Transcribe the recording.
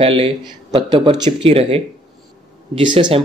फैले, पत्तों पर चिपकी रहे, जिससे।